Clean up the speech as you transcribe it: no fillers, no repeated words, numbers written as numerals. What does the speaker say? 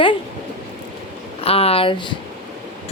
আর।